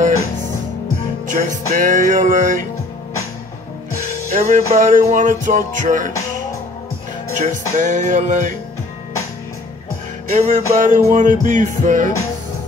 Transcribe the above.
Just stay in your lane. Everybody wanna talk trash. Just stay in your lane. Everybody wanna be fast.